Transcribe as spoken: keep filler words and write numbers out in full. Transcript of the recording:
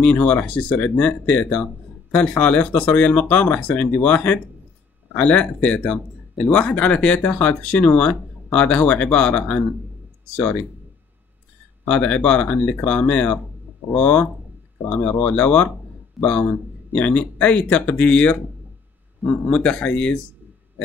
Mean هو راح يصير عندنا ثيتا. فالحالة يختصر ويا المقام، راح يصير عندي واحد على ثيتا. الواحد على ثيتا هذا شنو هو؟ هذا هو عبارة عن، sorry، هذا عبارة عن ال Cramer Rao Cramer Rao lower bound، يعني أي تقدير متحيز.